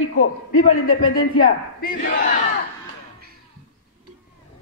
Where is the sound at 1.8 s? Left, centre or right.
Left.